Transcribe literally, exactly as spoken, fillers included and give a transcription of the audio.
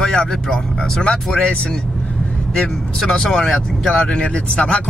Var jävligt bra. Så de här två racen, det summa summarum är att Gallardo är lite snabbare. Han